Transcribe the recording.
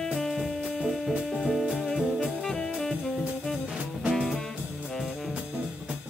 (no speech)